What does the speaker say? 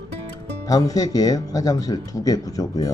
방 3개, 화장실 2개 구조고요.